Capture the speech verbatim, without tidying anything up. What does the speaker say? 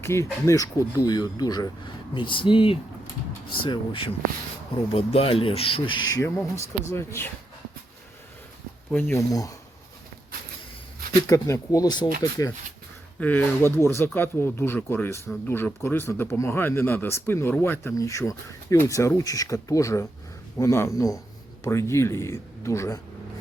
Не шкодую, дуже міцні. Все, в общем, робить далі. Що ще можу сказати по ньому? Підкатне колесо отаке. Е, Во двор закатував, дуже корисно, дуже корисно, допомагає, не треба спину рвати там нічого. І оця ручечка теж, вона, ну, при ділі і дуже.